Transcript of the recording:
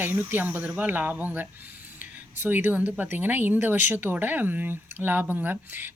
550 ரூபா லாபங்க. ஸோ இது வந்து பார்த்திங்கன்னா இந்த வருஷத்தோட லாபங்க.